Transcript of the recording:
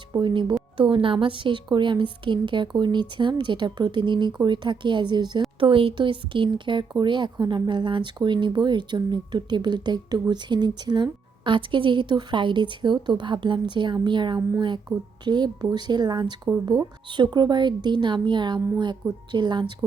পড়ে নিব। তো নামাজ শেষ করে আমি স্কিন কেয়ার করে নিচ্ছিলাম, যেটা প্রতিদিনই করে থাকি অ্যাজ ইউজুয়াল। তো এই তো স্কিন কেয়ার করে এখন আমরা লাঞ্চ করে নিব। এর জন্য একটু টেবিলটা একটু গুছিয়ে নিচ্ছিলাম। আজকে যেহেতু ফ্রাইডে ছিল, তো ভাবলাম যে আমি আর আম্মু একত্রে বসে লাঞ্চ করব। শুক্রবারের দিন আমি আর আম্মু একত্রে লাঞ্চ।